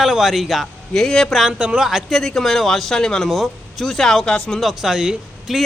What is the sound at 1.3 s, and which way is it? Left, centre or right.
Speech, centre.